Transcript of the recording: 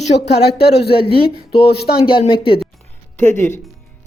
Birçok karakter özelliği doğuştan gelmektedir. Tedir.